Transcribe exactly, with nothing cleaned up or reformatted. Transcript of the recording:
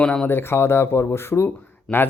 আমাদের খাওয়া দাওয়া পর্ব শুরু। না।